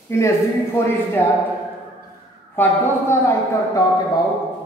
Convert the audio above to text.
In SDB 4 is that what does the writer talk about?